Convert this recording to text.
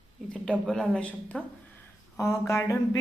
इथे डबल आला शब्द. गार्डन.